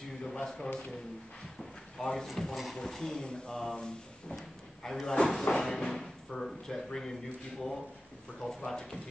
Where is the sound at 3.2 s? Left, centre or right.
Centre.